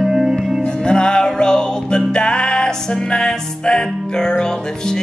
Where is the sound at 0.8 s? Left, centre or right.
Centre.